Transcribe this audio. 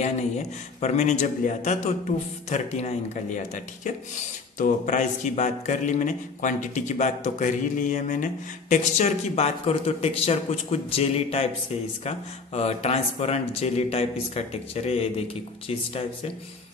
नहीं है, पर मैंने जब लिया था तो 239 का लिया था, ठीक है। तो प्राइस की बात कर ली मैंने, क्वांटिटी की बात तो कर ही ली है मैंने। टेक्सचर की बात करूँ तो टेक्सचर कुछ कुछ जेली टाइप से इसका, transparent jelly type इसका टेक्सचर है। ये देखिए कुछ इस टाइप से।